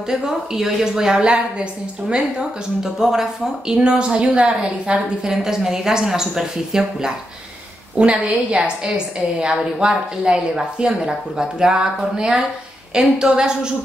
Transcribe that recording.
Tebo y hoy os voy a hablar de este instrumento, que es un topógrafo y nos ayuda a realizar diferentes medidas en la superficie ocular. Una de ellas es averiguar la elevación de la curvatura corneal en toda su